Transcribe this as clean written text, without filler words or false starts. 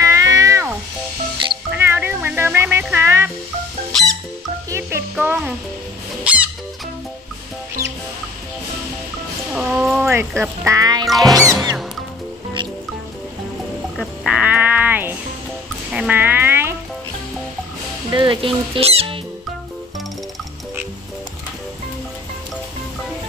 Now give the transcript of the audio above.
าว มะนาวดื้อเหมือนเดิมได้ไหมครับ เมื่อกี้ติดกรง โอ้ยเกือบตายแล้ว เกือบตาย ใช่ไหม ดื้อจริงๆ